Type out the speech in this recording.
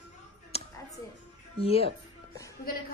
That's it. Yep. We're gonna.